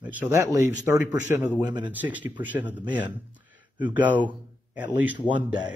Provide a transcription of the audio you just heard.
So that leaves 30% of the women and 60% of the men who go at least one day.